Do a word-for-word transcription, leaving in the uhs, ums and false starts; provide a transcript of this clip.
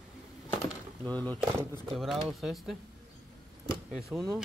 Lo de los chicotes quebrados, este es uno.